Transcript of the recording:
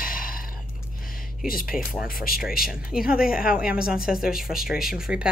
You just pay for in frustration. You know how Amazon says there's frustration-free